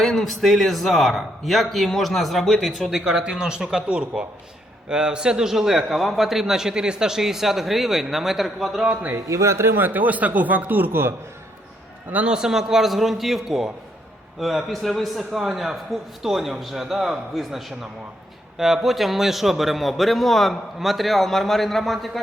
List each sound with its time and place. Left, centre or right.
0.0 s a man's voice: centre
9.3 s speech: right
9.7 s speech: right
12.1 s a man's voice: centre